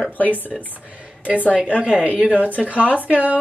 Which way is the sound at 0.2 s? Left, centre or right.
Left.